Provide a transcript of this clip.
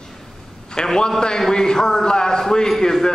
And one thing we heard last week is that